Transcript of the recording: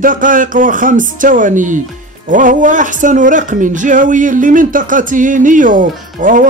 دقائق و5 ثواني، وهو أحسن رقم جهوي لمنطقته نيو، وهو.